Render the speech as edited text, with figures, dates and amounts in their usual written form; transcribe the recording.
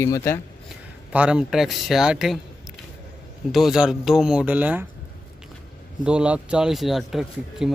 कीमत है। Farm track 60, 2002 model है, 2,40,000 ट्रक की कीमत।